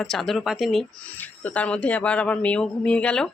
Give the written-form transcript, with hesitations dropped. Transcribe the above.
চাদরও পাতিনি, তো তার মধ্যে আবার আমার মেয়েও ঘুমিয়ে গেল।